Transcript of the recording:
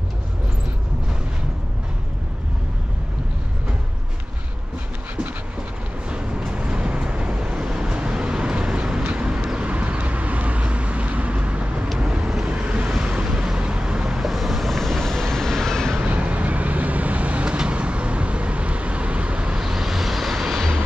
(no speech)